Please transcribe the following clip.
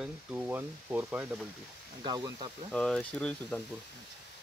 214522. गाव कोणतं आपलं? शिरोली सुलतानपूर. अच्छा.